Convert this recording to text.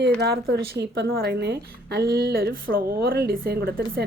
യഥാർത്ഥ ഒരു ഷേപ്പ് എന്ന് പറയുന്നത് നല്ലൊരു ഫ്ലോറൽ ഡിസൈൻ കൊടുത്തൊരു.